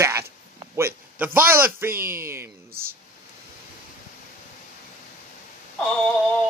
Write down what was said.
That with the Violet Themes. Oh.